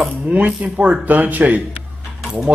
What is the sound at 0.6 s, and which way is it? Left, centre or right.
Speech, right.